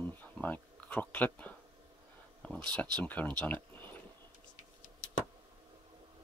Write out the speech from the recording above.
My croc clip, and we'll set some current on it.